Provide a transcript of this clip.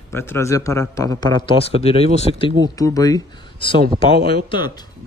Vai trazer para a tosca dele aí. Você que tem Gol Turbo aí, São Paulo, olha o tanto.